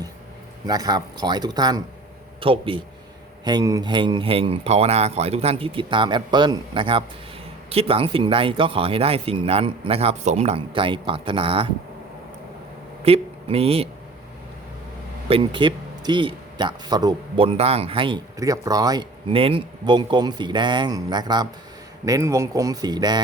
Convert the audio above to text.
นะครับ ขอให้ทุกท่านโชคดี เฮงเฮงเฮงภาวนาขอให้ทุกท่านที่ติดตามแอปเปิลนะครับ คิดหวังสิ่งใดก็ขอให้ได้สิ่งนั้นนะครับ สมดั่งใจปรารถนา คลิปนี้ เป็นคลิปที่จะสรุปบนร่างให้เรียบร้อย เน้นวงกลมสีแดงนะครับ เน้นวงกลมสีแดง